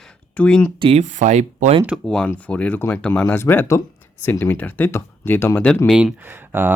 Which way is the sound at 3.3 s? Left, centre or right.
Left.